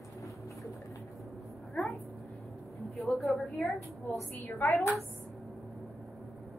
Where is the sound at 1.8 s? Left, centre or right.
Centre.